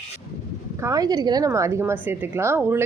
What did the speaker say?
காய்கறிகளை நம்ம அதிகமாக சேர்த்துக்கலாம்.